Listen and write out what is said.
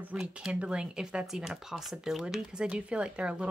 Rekindling, if that's even a possibility, because I do feel like they're a little